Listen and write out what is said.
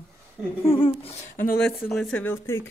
And let's I will take.